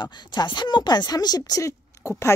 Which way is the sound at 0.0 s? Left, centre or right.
Left.